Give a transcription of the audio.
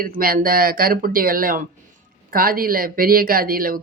இருக்குமே அந்த கருப்பட்டி வெல்லம் காதியில், பெரிய காதியில்.